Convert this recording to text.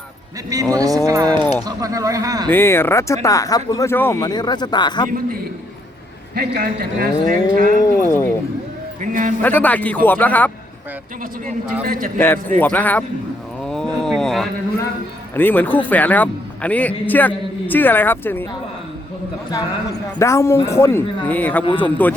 ในปีพุทธศักราช2505 นี่รัชตะครับคุณผู้ชม อันนี้รัชตะครับ มีมติให้การจัดงานแสดงช้างจังหวัดสุรินทร์เป็นงาน รัชตะกี่ขวบแล้วครับ จังหวัดสุรินทร์จึงได้จัด 8 ขวบนะครับอ๋อ เป็นการอนุรักษ์ อันนี้เหมือนคู่แฝดเลยครับ อันนี้เชือกชื่ออะไรครับเชือกนี้ ระหว่างคนกับช้าง ดาวมงคลนี่ครับคุณผู้ชมตัว